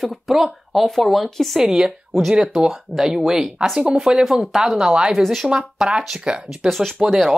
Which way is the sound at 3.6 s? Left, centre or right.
Centre.